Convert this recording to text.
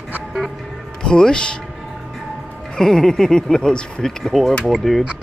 Push? That was freaking horrible, dude.